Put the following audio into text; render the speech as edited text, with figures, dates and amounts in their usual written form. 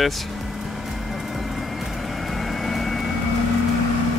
This.